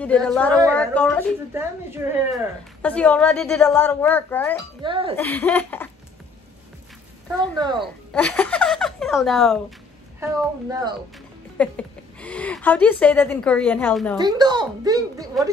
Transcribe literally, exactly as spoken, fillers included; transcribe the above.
That's You did a lot of right. I don't want work already. you to damage your hair. Because you already did a lot of work, right? Yes. Hell no. Hell no. Hell no. How do you say that in Korean? Hell no. Ding dong. Ding, ding. What is